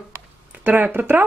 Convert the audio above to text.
Вторая протравка.